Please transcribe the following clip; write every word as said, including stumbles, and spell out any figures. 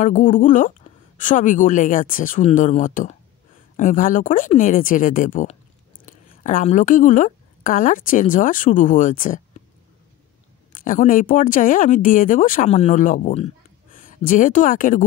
আর গুড়গুলো সবই গলে গেছে সুন্দর মতো। আমি ভালো করে নেড়ে চেড়ে দেব। আর আমলকিগুলোর কালার চেঞ্জ হওয়া শুরু হয়েছে। এখন এই পর্যায়ে আমি দিয়ে দেব সামান্য লবণ। যেহেতু আখের।